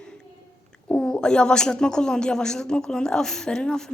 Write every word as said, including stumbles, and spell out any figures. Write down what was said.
Oo, yavaşlatma kullandı, yavaşlatma kullandı. Aferin, aferin.